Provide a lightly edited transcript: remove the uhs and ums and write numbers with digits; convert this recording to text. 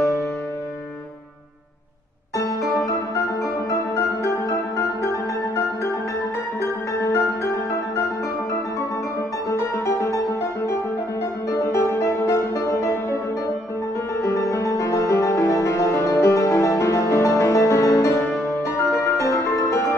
(no speech)